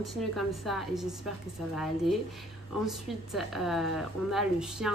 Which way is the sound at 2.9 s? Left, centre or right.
Centre.